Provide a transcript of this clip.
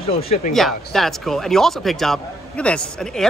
Shipping box. That's cool. And you also picked up, look at this, an